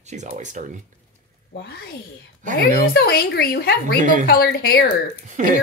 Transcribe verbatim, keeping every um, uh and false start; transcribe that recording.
She's always starting. Why? Why are you so angry? You have rainbow-colored hair. And you're